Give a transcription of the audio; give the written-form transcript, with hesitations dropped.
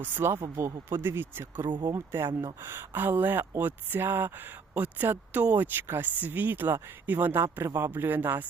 Слава Богу, подивіться, кругом темно. Але оця точка світла, і вона приваблює нас.